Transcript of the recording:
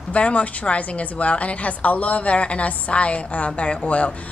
Very moisturizing as well, and it has aloe vera and acai berry oil.